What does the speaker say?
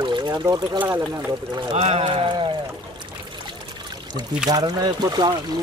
E dua te kala kala, e dua te kala kala. Ti darana e koto.